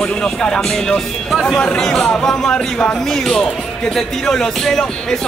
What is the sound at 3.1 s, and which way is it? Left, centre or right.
Speech, centre.